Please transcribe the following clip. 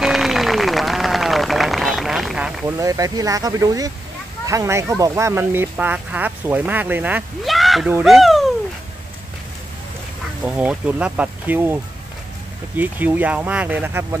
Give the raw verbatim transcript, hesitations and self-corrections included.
ว้าวกำลังอาบน้ำช้างคนเลยไปพี่ลาเข้าไปดูสิ ข้างในเขาบอกว่ามันมีปลาคาร์ฟสวยมากเลยนะ ไปดูดิ โอ้โห จุดรับบัตรคิว เมื่อกี้คิวยาวมากเลยนะครับวัน